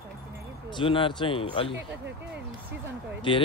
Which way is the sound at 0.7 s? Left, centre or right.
Centre.